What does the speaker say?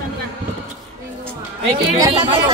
Ey, ¿qué?